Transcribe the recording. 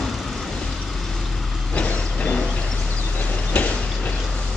(no speech)